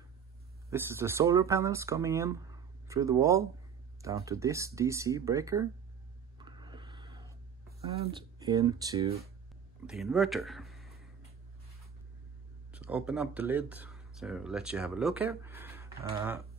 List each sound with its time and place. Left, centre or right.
0.7 s speech: centre
6.3 s a sound: centre
8.0 s speech: centre
12.7 s speech: centre